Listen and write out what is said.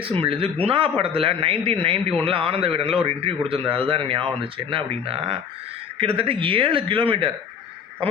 பேசும் பொழுது குணா படத்தில் 1991 ஆனந்த விகடனில் ஒரு இன்டர்வியூ கொடுத்துருந்தார். அதுதான் எனக்கு ஞாபகம் வந்துச்சு. என்ன அப்படின்னா, கிட்டத்தட்ட 7 கிலோமீட்டர்.